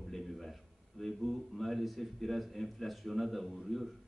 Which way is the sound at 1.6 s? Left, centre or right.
Centre.